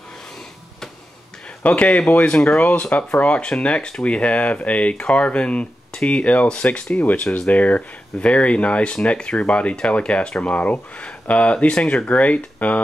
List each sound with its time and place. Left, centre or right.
1.6 s speech: left